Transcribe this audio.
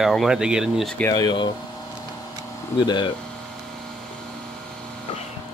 I'm gonna have to get a new scale, y'all. Look at that.